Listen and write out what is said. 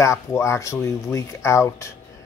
Sap will actually leak out.